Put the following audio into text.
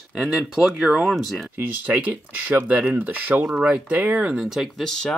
And then plug your arms in. You just take it, shove that into the shoulder right there, and then take this side.